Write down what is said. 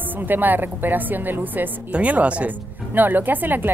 Un tema de recuperación de luces y También lo hace. No, lo que hace la